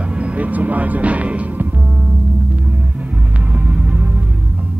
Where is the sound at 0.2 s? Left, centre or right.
Right.